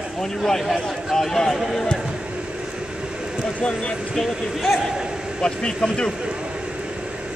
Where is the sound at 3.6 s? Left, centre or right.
Centre.